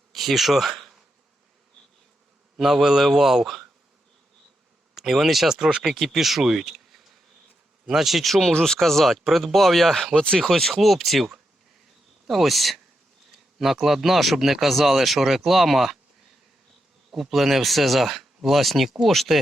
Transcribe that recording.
Ті, що навиливав. І вони зараз трошки кіпішують. Значить, що можу сказати? Придбав я оцих ось хлопців. Та ось накладна, щоб не казали, що реклама. Куплене все за власні кошти.